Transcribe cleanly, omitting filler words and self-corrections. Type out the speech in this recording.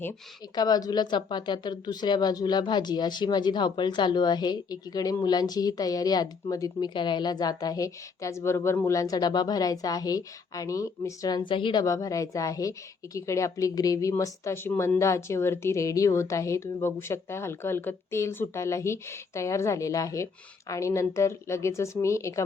एका बाजूला चपात्या तर दुसऱ्या बाजूला भाजी, अशी माझी धावपळ चालू आहे. एकीकडे मुलांचीही तयारी आधीतमधीत मी करायला जात आहे, त्याचबरोबर मुलांचा डबा भरायचा आहे आणि मिस्टरांचाही डबा भरायचा आहे. एकीकडे आपली ग्रेव्ही मस्त अशी मंद आचेवरती रेडी होत आहे. तुम्ही बघू शकता, हलकं हलकं तेल सुटायलाही तयार झालेलं आहे. आणि नंतर लगेचच मी एका